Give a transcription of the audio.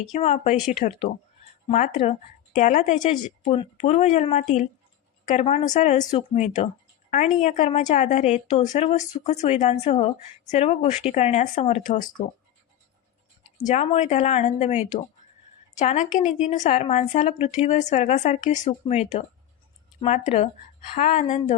किंवा अपयशी ठरतो. मात्र त्याला त्याच्या पूर्वजन्मातील कर्मानुसारच सुख मिळतं आणि या कर्माच्या आधारे तो सर्व सुखसुविधांसह सर्व गोष्टी करण्यास समर्थ असतो, ज्यामुळे त्याला आनंद मिळतो. चाणक्य नीतीनुसार माणसाला पृथ्वीवर स्वर्गासारखे सुख मिळतं, मात्र हा आनंद.